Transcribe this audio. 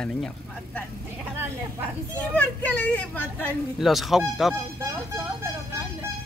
Niña. ¿Y por qué le dije patanera? Los hot dogs.